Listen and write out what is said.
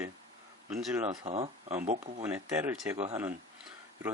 문질러서 목 부분의 때를 제거하는 이런.